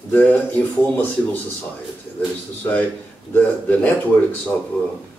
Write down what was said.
The informal civil society, that is to say, the networks of